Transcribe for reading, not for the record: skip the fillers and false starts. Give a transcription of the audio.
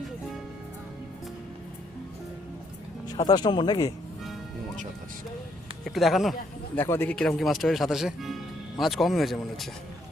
27 নম্বর নাকি? 27। একটু দেখানো, দেখো দেখি কিরকম কি মাছটা হয়েছে 27-এ। মাছ কমই হয়েছে মনে হচ্ছে।